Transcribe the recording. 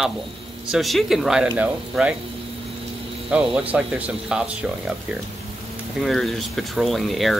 So she can write a note, right? Oh, looks like there's some cops showing up here. I think they're just patrolling the area.